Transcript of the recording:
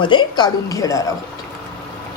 काढून घेणार आहोत.